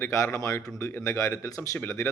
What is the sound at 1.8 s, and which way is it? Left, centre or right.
Speech, left.